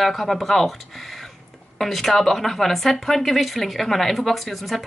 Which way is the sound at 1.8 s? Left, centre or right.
Centre.